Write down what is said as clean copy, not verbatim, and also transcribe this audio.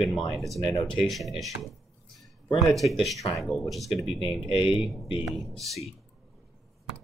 In mind, it's an annotation issue. We're going to take this triangle, which is going to be named ABC.